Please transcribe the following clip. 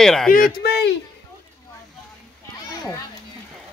Get out here. It's me.